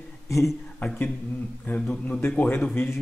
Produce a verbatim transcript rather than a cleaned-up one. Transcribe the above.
E aqui no decorrer do vídeo.